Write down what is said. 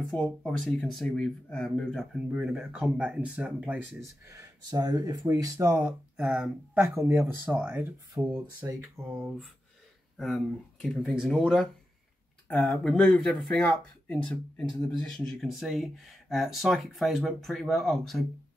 Before, obviously you can see we've moved up and we're in a bit of combat in certain places. So if we start back on the other side for the sake of keeping things in order, we moved everything up into the positions you can see. Psychic phase went pretty well. Oh, so